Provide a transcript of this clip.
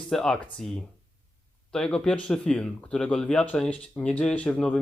Miejsce akcji. To jego pierwszy film, którego lwia część nie dzieje się w Nowym.